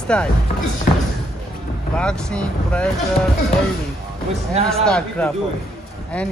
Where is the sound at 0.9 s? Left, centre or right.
Left.